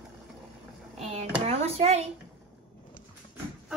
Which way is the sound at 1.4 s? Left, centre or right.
Right.